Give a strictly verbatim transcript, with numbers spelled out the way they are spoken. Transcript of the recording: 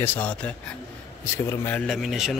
के साथ है। इसके ऊपर मैट लेमिनेशन।